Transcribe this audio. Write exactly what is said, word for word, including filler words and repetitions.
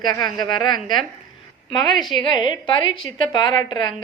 அங்கே வர்றாங்க. மகரிஷிகள் பரீட்சித்தை பாராட்டுறாங்க.